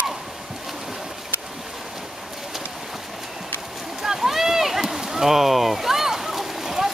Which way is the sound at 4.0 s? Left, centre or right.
Centre.